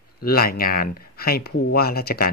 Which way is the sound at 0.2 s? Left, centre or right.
Left.